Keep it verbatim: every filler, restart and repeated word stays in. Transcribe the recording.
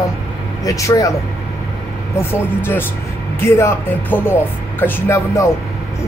Your trailer before you just get up and pull off, because you never know.